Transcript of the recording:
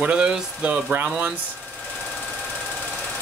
What are those? The brown ones?